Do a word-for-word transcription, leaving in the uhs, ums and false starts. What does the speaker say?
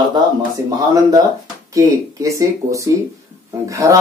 शारदा, म से महानंदा, के के से कोसी, घरा।